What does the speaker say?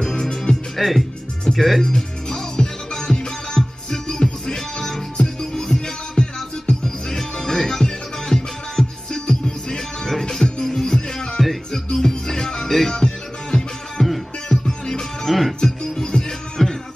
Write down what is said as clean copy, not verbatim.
Hey, okay. Hey. Hey. Hey. Hey.